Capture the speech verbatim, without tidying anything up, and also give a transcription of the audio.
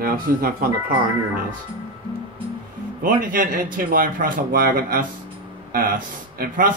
Now, as soon as I find the car, here it is. Going to get into my Impreza Wagon S S. Impreza.